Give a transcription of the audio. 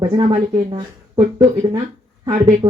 ಭಜನಾ ಮಾಲಿಕೆಯನ್ನ ಕೊಟ್ಟು ಇದನ್ನ ಹಾಡಬೇಕು.